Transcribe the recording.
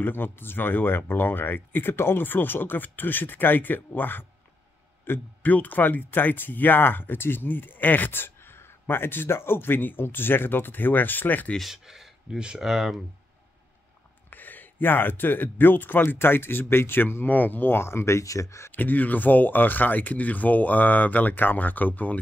Want dat is wel heel erg belangrijk. Ik heb de andere vlogs ook even terug zitten kijken. Wow. Het beeldkwaliteit, ja, het is niet echt. Maar het is daar ook weer niet om te zeggen dat het heel erg slecht is. Dus ja, het beeldkwaliteit is een beetje, mooi, een beetje. In ieder geval ga ik in ieder geval wel een camera kopen. Want